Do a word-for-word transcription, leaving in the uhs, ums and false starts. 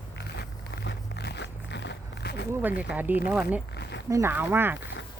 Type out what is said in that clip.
โอ้บรรยากาศดีนะวันนี้ ไม่หนาวมาก